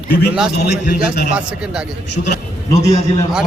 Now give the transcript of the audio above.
Last বিভিন্ন দলে খেলবে তারা। জাস্ট 5 সেকেন্ড আগে। সুতরাং নদিয়া জেলার। আর।